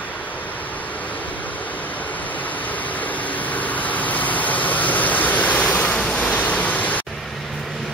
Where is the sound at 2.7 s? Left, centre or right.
Left.